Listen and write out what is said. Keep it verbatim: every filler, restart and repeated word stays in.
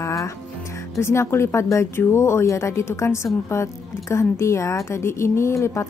Terus ini aku lipat baju. Oh ya, tadi itu kan sempet kehenti ya. Tadi ini lipat.